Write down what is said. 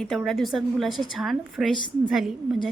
तेवढ्या दिवसात मुलं असे छान फ्रेश झाली म्हणजे.